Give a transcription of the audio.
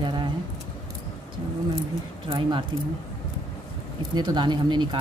जा रहा है। चलो मैं भी ट्राई मारती हूँ। इतने तो दाने हमने निकाल।